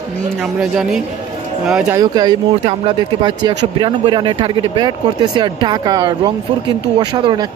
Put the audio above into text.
আমরা জানি। যাই হোক, এই মুহূর্তে আমরা দেখতে পাচ্ছি 192 রানের টার্গেটে ব্যাট করতেছে ঢাকা। রংপুর কিন্তু অসাধারণ।